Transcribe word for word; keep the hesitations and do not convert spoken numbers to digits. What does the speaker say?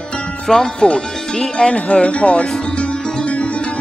From fort, she and her horse.